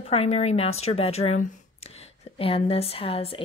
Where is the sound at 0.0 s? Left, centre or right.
Left.